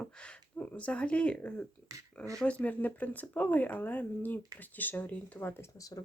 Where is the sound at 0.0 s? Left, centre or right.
Centre.